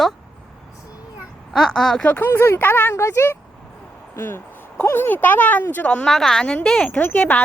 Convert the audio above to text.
그 콩순이 따라한 거지? 응. 콩순이 따라한 줄 엄마가 아는데 그렇게 말.